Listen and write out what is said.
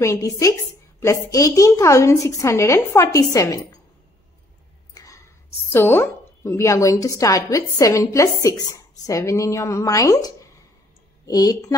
26 plus 18,647. So we are going to start with 7 plus 6. 7 in your mind, 8